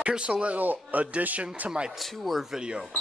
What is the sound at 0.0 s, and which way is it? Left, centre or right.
Speech, right.